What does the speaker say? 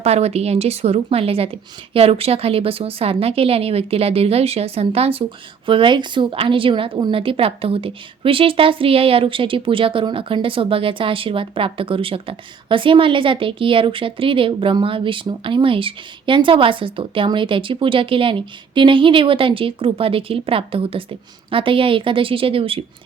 पार्वती यांचे स्वरूप मानले जाते. या वृक्षाखाली बसून साधना केल्याने व्यक्तीला दीर्घायुष्य, संतान सुख, वैवाहिक सुख आणि जीवनात उन्नती प्राप्त होते. विशेषतः स्त्रिया या वृक्षाची पूजा करून अखंड सौभाग्याचा आशीर्वाद प्राप्त करू शकतात. असे मानले जाते की या वृक्षात त्रिदेव ब्रह्मा, विष्णू आणि महेश यांचा वास असतो. त्यामुळे त्याची पूजा केल्याने तीनही देवतांची कृपा देखील प्राप्त होत असते. आता या एकादशीच्या दिवशी.